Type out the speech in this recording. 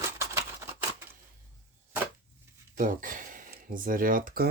Так, зарядка.